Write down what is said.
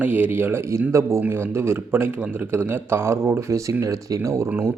ஏரியாவில் இந்த பூமி வந்து விற்பனைக்கு வந்திருக்குதுங்க. தார் ரோடு ஃபேஸிங்னு எடுத்துட்டிங்கன்னா ஒரு